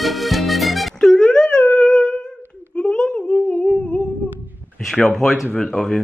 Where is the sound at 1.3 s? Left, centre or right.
Centre.